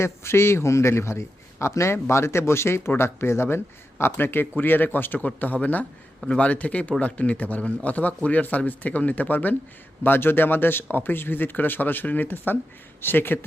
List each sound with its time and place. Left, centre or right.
0.0 s a man's voice: left